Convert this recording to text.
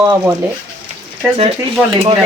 বলে। বলে।